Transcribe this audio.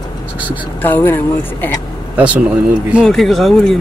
Sug, sug, sug. Qaawinaa moodka. Taasuu noqday mobilkiisa. Mobilkayga qaawanaya.